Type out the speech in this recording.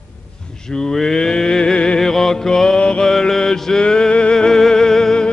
Jouer encore le jeu.